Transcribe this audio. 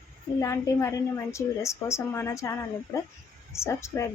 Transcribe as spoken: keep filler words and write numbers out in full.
ఇలాంటి మరిన్ని మంచి వీడియోస్ కోసం మన ఛానల్ ఇప్పుడే సబ్స్క్రైబ్.